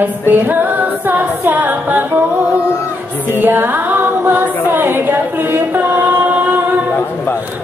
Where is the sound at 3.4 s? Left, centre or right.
Right.